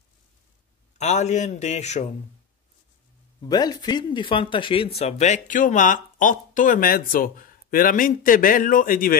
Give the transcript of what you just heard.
Alien Nation. Bel film di fantascienza, vecchio ma 8,5, veramente bello e divertente.